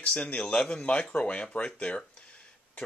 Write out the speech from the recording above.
Takes in the 11 microamp right there,